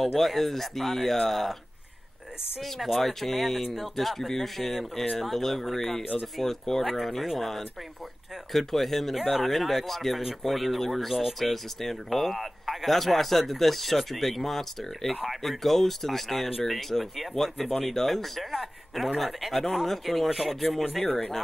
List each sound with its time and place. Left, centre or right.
0.1 s speech: centre
2.6 s speech: centre
21.1 s speech: centre